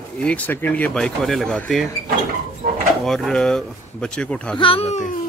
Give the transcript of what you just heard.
एक सेकंड ये बाइक वाले लगाते हैं और बच्चे को उठा के ले जाते हैं।